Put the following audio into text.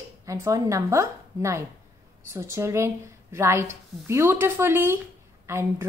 And for number 9. So children, write beautifully and